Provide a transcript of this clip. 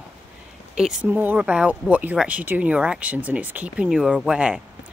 It's more about what you're actually doing, your actions, and it's keeping you aware.